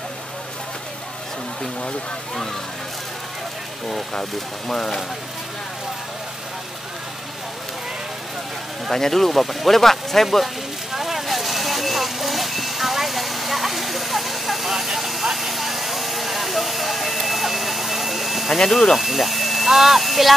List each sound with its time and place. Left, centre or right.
4.1 s speech: centre
8.9 s speech: centre
10.4 s a sound: centre
18.7 s speech: centre
18.9 s speech: centre